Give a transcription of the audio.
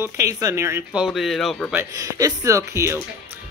Case on there and folded it over, but it's still cute.